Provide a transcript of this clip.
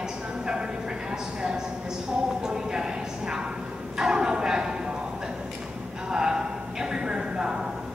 It's going to cover different aspects of this whole 40 days. Now, I don't know about you all, but everywhere in the Bible,